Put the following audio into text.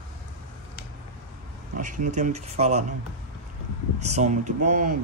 Acho que não tem muito o que falar, não. Som muito bom.